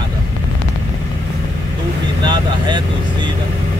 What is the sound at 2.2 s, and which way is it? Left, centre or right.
Vehicle, centre.